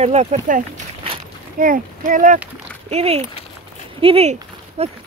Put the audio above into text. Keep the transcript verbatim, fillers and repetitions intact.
Look, what's that? Here, here, look. Evie, Evie, look.